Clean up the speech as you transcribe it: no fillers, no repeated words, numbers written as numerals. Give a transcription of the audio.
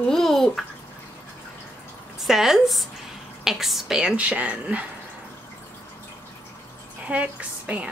Ooh. It says expansion. Expansion.